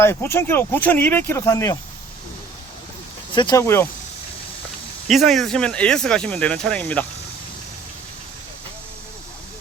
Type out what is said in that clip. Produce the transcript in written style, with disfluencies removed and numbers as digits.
9,000km, 9,200km 탔네요. 새 차고요. 이상 있으시면 AS 가시면 되는 차량입니다.